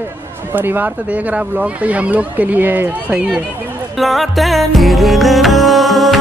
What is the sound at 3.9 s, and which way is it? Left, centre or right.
Music, centre.